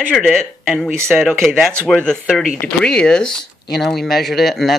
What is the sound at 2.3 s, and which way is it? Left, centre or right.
Speech, centre.